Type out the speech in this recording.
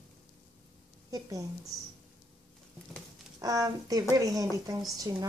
Headbands. They're really handy things to know.